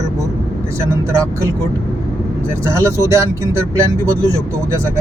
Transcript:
पंढरपूर, त्याच्यानंतर अक्कलकोट. जर झालंच उद्या आणखीन तर प्लॅन बी बदलू शकतो उद्याचा.